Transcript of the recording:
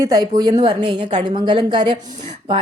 തൈപ്പൂയം എന്ന് പറഞ്ഞു കഴിഞ്ഞാൽ കണിമംഗലംകാർ.